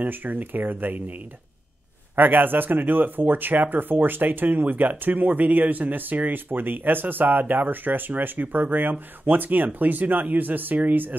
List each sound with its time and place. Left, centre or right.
0.0 s speech: right
2.1 s speech: right